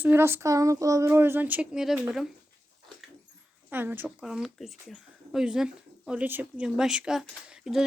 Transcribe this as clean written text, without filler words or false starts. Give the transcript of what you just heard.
Biraz karanlık olabilir, o yüzden çekmeyebilirim. Aynen, çok karanlık gözüküyor. O yüzden oraya çekmeyeceğim. Başka video.